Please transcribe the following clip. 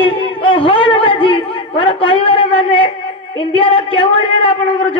ଓହୋ ନେତାଜୀ, ମୋର କହିବାର ମାନେ ଇଣ୍ଡିଆର କେଉଁ ଏରିଆରେ ଆପଣଙ୍କର?